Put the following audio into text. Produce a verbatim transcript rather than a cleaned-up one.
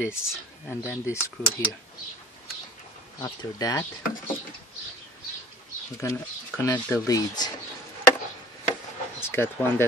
This and then this screw here. After that, we're gonna connect the leads. It's got one that